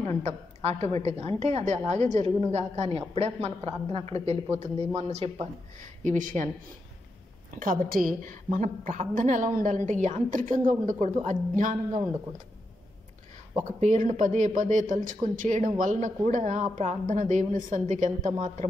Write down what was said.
అంటాం ఆటోమేటిక్గా. అంటే అది అలాగే జరుగునుగా, కానీ అప్పుడే మన ప్రార్థన అక్కడికి వెళ్ళిపోతుంది. మొన్న చెప్పాను ఈ విషయాన్ని. కాబట్టి మన ప్రార్థన ఎలా ఉండాలంటే యాంత్రికంగా ఉండకూడదు, అజ్ఞానంగా ఉండకూడదు. ఒక పేరును పదే పదే తలుచుకొని చేయడం వలన కూడా ఆ ప్రార్థన దేవుని సన్నిధికి ఎంత మాత్రం.